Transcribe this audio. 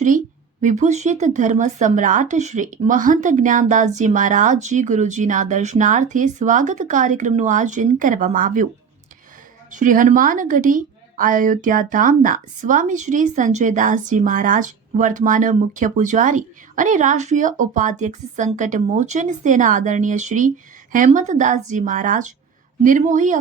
શ્રી વિભૂષિત ધર્મ સમ્રાટ શ્રી મહંત જ્ઞાનદાસજી મહારાજજી ગુરુજીના દર્શનાર્થે સ્વાગત કાર્યક્રમનું આયોજન કરવામાં આવ્યું. શ્રી હનુમાનગઢી અયોધ્યા ધામના સ્વામી શ્રી સંજયદાસજી મહારાજ, વર્તમાન મુખ્ય પૂજારી અને રાષ્ટ્રીય ઉપાધ્યક્ષ સંકટ મોચન સેના આદરણીય શ્રી હેમંતદાસજી મહારાજ, નિર્મોહી.